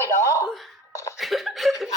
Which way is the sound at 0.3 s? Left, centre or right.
Left.